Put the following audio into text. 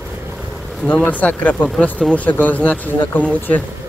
No masakra, po prostu muszę go oznaczyć na komucie.